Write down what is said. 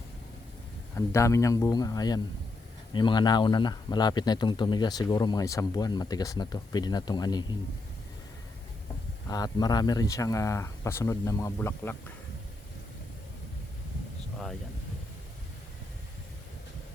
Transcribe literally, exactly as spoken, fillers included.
Ang dami niyang bunga, ayan. May mga nauna na, malapit na itong tumigas, siguro mga isang buwan matigas na to, pwede na itong anihin. At marami rin siyang uh, pasunod na mga bulaklak. So ayan.